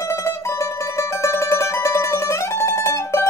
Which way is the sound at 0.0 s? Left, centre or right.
Left.